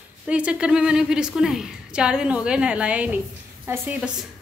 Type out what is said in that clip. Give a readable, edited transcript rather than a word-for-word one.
तो इस चक्कर में मैंने फिर इसको नहीं, 4 दिन हो गए नहलाया ही नहीं, ऐसे ही बस।